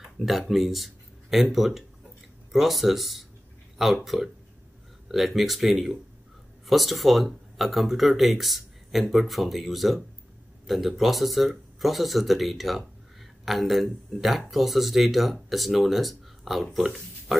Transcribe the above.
That means input, process, output. Let me explain you. First of all, a computer takes input from the user, then the processor processes the data, and then that processed data is known as output or